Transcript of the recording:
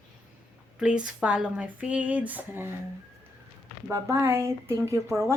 Please follow my feeds. And bye-bye. Thank you for watching.